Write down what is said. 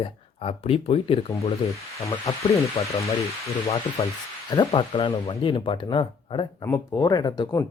அப்படி போயிட்டு இருக்கும் பொழுது நம்ம அப்படியே நிப்பாட்டுற மாதிரி ஒரு வாட்டர் ஃபால்ஸ், அதை பார்க்கலான்னு வண்டியை நிப்பாட்டுனா, அட நம்ம போகிற இடத்துக்கும்.